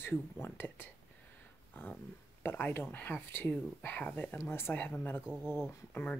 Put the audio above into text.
Who want it. But I don't have to have it unless I have a medical emergency.